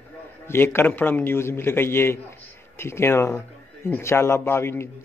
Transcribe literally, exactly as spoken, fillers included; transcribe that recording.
ये confirm news मिल गई है, ठीक है ना। इंशाल्लाह बावी।